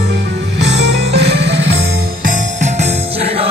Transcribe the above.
(no speech)